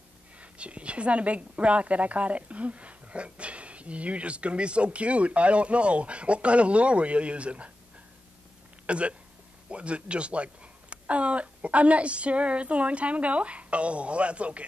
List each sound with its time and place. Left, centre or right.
0.4 s a woman's voice: right
8.8 s a woman's voice: right